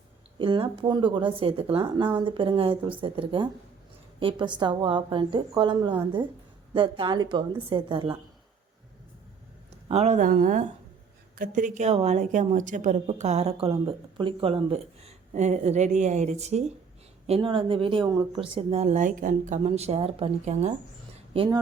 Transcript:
இல்லைன்னா பூண்டு கூட சேர்த்துக்கலாம். நான் வந்து பெருங்காயத்தூள் சேர்த்துருக்கேன். இப்போ ஸ்டவ் ஆஃப் பண்ணிட்டு குழம்புல வந்து இந்த தாளிப்பை வந்து சேர்த்துடலாம். அவ்வளோதாங்க, கத்திரிக்காய் வாழைக்காய் மொச்சப்பருப்பு காரக்குழம்பு புளிக்குழம்பு ரெடி ஆயிடுச்சு. என்னோடய இந்த வீடியோ உங்களுக்கு பிடிச்சிருந்தா like and comment share பண்ணிக்கோங்க. என்னோட.